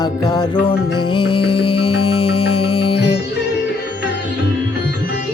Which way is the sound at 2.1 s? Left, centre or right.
Left.